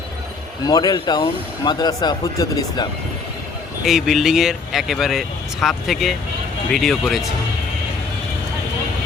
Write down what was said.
Model town মাদ্রাসা হুজ্জাতুল ইসলাম, এই বিল্ডিংয়ের একেবারে ছাদ থেকে ভিডিও করেছি।